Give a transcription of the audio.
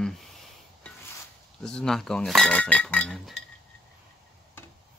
This is not going as well as I planned.